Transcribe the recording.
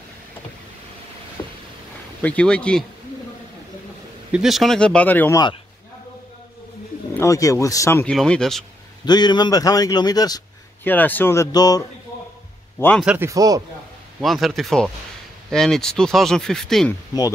Wakey wakey. You disconnect the battery, Omar. Okay, with some kilometers. Do you remember how many kilometers? Here I see on the door 134. 134. And it's 2015 model.